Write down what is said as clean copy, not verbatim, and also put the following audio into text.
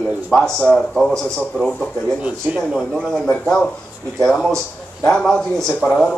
el Basa, todos esos productos que vienen de China y nos inundan el mercado y quedamos nada más, fíjense, para dar